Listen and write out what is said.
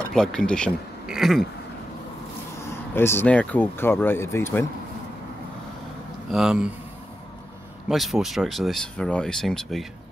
Plug condition. This is an air-cooled carbureted V-twin. Most four-strokes of this variety seem to be